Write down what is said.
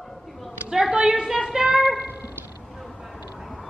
Circle your sister.